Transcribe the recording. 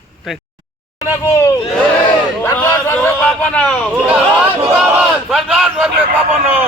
Sardar Sarvepalli Papanna. Sardar Sarvepalli Papanna.